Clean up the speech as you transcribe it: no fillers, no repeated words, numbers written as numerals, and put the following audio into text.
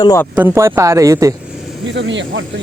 รอบเพิ่นปล่อยปลาได้อยู่ติ มีตัวนี้ฮอดตัว